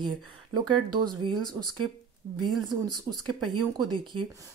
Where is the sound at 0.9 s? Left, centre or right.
Centre.